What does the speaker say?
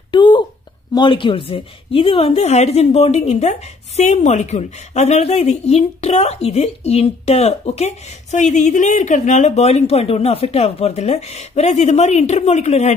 Two molecules. இது வந்து hydrogen bonding in the same molecule. அதனால தான் இது இன்ட்ரா, இது inter. Okay, so இது இதுலேயே இருக்கிறதுனால பாயிலிங் பாயிண்ட் ஒன்றும் அஃபெக்ட் ஆக போகிறதில்ல. வேற இது மாதிரி இன்டர் மாலிகுலர்.